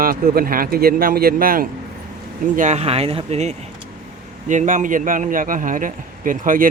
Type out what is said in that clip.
คือปัญหาคือเย็นบ้างไม่เย็นบ้าง น้ำยาหายนะครับตัวนี้ เย็นบ้างไม่เย็นบ้างน้ำยาก็หายด้วยเปลี่ยนคอยเย็น